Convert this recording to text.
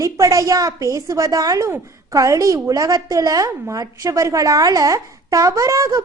வெளிப்படையா பேசுவதாலும் கலி உலகத்துல மற்றவர்களால தவறாக.